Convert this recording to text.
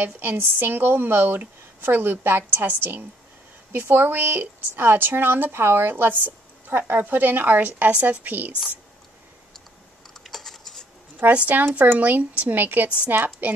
In single mode for loopback testing. Before we turn on the power, let's put in our SFPs. Press down firmly to make it snap in.